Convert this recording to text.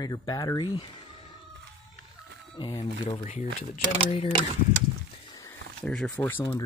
Battery. And we'll get over here to the generator. There's your four-cylinder.